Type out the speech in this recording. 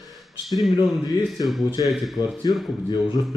4 миллиона 200 вы получаете квартирку, где уже в